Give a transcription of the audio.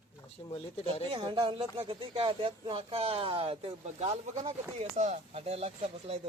अशी मली ते डायरेक्ट. किती हांडा आणलं ना, किती काय त्यात अख्खा ते गाल बघा ना, किती असा हांड्याला कसा बसलाय तो.